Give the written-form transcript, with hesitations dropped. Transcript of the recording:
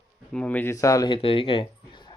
मम्मीची चालू आहे ते काय.